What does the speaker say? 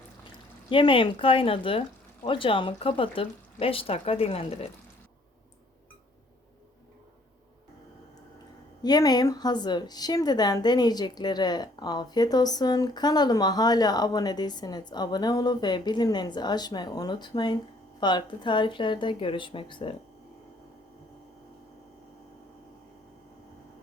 Yemeğim kaynadı. Ocağımı kapatıp 5 dakika dinlendirelim. Yemeğim hazır. Şimdiden deneyeceklere afiyet olsun. Kanalıma hala abone değilseniz abone olun ve bildirimlerinizi açmayı unutmayın. Farklı tariflerde görüşmek üzere.